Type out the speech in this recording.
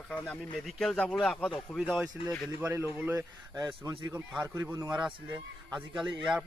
কাৰণে আমি মেডিকেল যাবলৈ আগত অসুবিধা হৈছিলে, ডেলিভাৰী ল'বলৈ সোৱণশিৰিখন পাৰ কৰিব নোৱাৰা আছিলে। আজিকালি ইয়াৰ